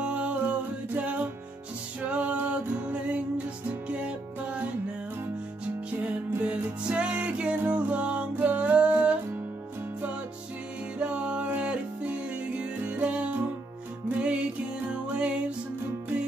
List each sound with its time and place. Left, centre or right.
0.0 s music: centre
5.9 s music: right
11.0 s music: centre